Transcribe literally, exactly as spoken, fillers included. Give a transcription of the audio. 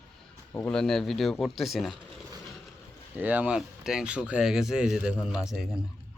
ওগুলো নিয়ে ভিডিও করতেছি না। এ আমার ট্যাঙ্ক শুকায় গেছে, এই যে দেখুন মাছ এখানে।